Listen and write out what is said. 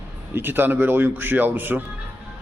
İki tane böyle oyun kuşu yavrusu.